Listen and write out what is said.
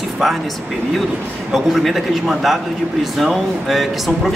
Se faz nesse período é o cumprimento daqueles mandados de prisão que são provisórios.